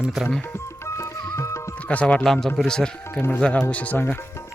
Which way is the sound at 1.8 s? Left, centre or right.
Centre.